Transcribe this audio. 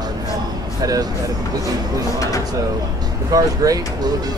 And had a completely clean line. So the car is great. We're looking